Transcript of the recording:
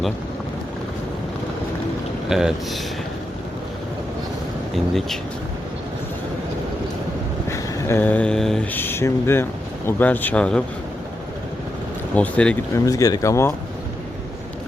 Evet. İndik. Şimdi Uber çağırıp hostele gitmemiz gerek ama.